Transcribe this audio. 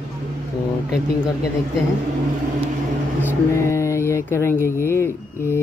तो टेपिंग करके देखते हैं। इसमें ये करेंगे कि ये।